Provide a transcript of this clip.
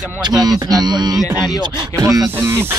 Demuestra que es un alcohol milenario que vos haces hip.